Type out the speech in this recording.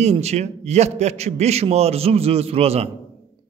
چھِ، یتھ پٮ۪ٹھ چھِ بے شُمار زُو زٲژ روزان۔